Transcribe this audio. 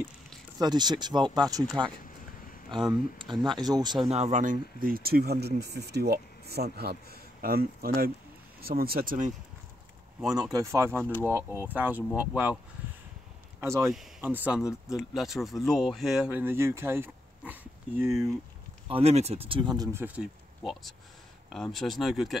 36 volt battery pack, and that is also now running the 250 watt front hub. I know someone said to me, why not go 500 watt or 1000 watt? Well, as I understand the letter of the law here in the UK, you are limited to 250 watts. So it's no good getting